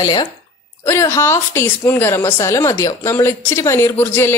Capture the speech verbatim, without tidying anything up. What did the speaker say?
ഒരു half teaspoon garam masala മതിയാവും. നമ്മൾ ഇച്ചിരി പനീർ ബുർജി അല്ലേ.